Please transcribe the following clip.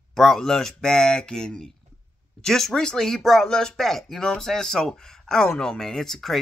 Brought Lush back, and just recently he brought Lush back. You know what I'm saying? So, I don't know, man. It's a crazy.